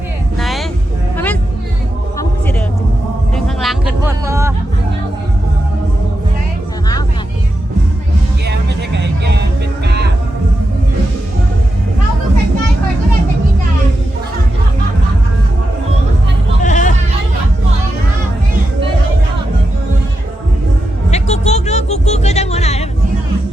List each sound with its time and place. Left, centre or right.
0.3 s vehicle: centre
1.1 s music: centre
3.3 s music: centre
8.4 s music: right
16.6 s music: left
21.1 s music: centre